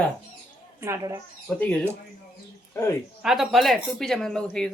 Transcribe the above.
ના ટળે. પતી ગયો છો. હા તો ભલે તું પીજે, મને બહુ થઈ ગયું.